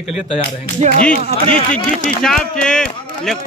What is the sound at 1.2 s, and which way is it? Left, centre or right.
Speech, right.